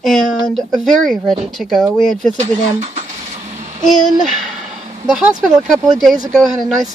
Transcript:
and very ready to go. We had visited him in the hospital a couple of days ago, had a nice